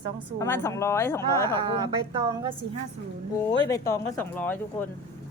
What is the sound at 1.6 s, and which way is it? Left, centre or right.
Speech, centre.